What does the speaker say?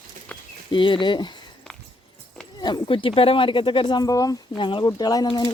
ഈ ഒരു കുറ്റിപ്പര മാരിക്കത്തൊക്കെ ഒരു സംഭവം ഞങ്ങൾ കുട്ടികളതിനൊന്നും.